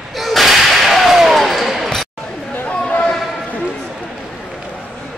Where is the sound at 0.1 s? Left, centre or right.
Centre.